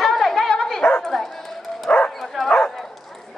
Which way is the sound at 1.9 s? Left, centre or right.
Left.